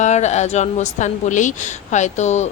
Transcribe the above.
জন্মস্থান বলেই হয়তো।